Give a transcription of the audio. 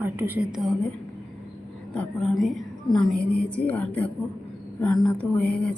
আর একটু সেদ্ধ হবে, তারপর আমি নামিয়ে দিয়েছি। আর দেখো রান্না তো হয়ে গেছে।